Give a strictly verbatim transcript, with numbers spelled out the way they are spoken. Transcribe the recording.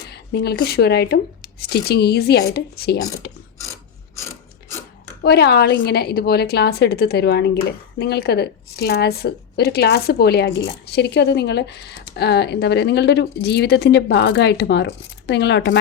നിങ്ങൾക്ക് ഷുവറായിട്ടും stitching easy ആയിട്ട് ചെയ്യാൻ പറ്റും. ഒരാളിങ്ങനെ ഇതുപോലെ ക്ലാസ് എടുത്ത് തരുവാണെങ്കിൽ നിങ്ങൾക്കത് ക്ലാസ് ഒരു ക്ലാസ് പോലെ ആകില്ല. ശരിക്കും അത് നിങ്ങൾ എന്താ പറയുക, നിങ്ങളുടെ ഒരു ജീവിതത്തിന്റെ ഭാഗമായിട്ട് മാറും. അപ്പോൾ നിങ്ങൾ ഓട്ടോമാറ്റിക്.